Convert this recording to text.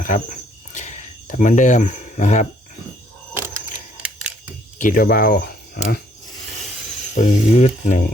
นะครับ ทำเหมือนเดิมนะครับ กรีดเบาๆนะ ปื๊ดหนึ่ง